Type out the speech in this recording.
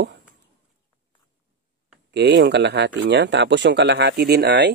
Okay, yung kalahati niya. Tapos yung kalahati din ay